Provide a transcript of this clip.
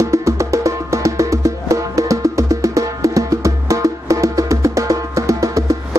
(no speech)